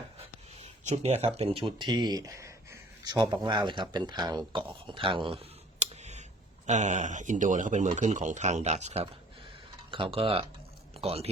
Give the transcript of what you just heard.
ชุดนี้ครับเป็นชุดที่ ชอบมากๆเลยครับ เป็นทางเกาะของทาง อินโดนะครับเป็นเมืองขึ้นของทางดัตช์ครับ เขาก็ ก่อนที่